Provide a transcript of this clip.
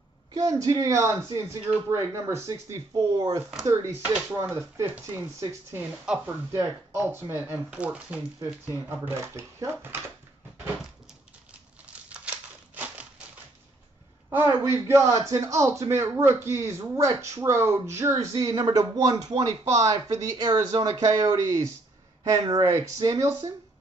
Continuing on, CNC Group Break number 6436. We're on to the 15-16 Upper Deck Ultimate and 14-15 Upper Deck the Cup. All right, we've got an Ultimate Rookies Retro Jersey number to 125 for the Arizona Coyotes, Henrik Samuelsson.